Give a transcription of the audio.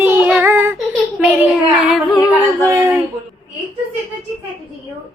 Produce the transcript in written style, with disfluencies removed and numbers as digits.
मेरी महबूब. एक तो तुझी.